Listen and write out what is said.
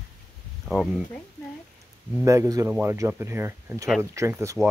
Oh, Meg? Meg is going to want to jump in here and try to drink this water.